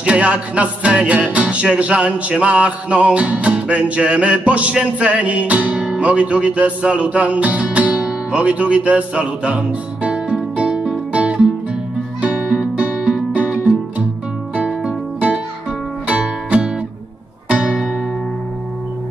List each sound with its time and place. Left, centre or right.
0.0 s music: right